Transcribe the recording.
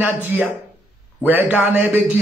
Di ya wee gaa n'ebe di.